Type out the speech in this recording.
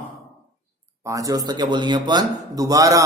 पांचवी अवस्था क्या बोलेंगे अपन? दोबारा।